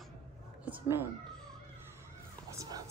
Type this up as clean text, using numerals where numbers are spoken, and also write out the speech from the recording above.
It's a man.